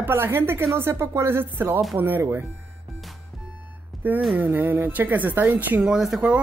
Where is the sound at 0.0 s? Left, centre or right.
Right.